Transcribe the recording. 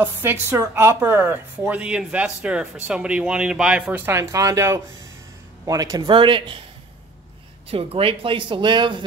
A fixer-upper for the investor, for somebody wanting to buy a first-time condo, want to convert it to a great place to live.